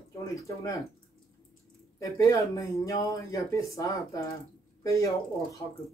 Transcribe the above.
Coob li coob na. Es peb ua neeg nyob yog peb xav has tas peb yuav ua qhov kws.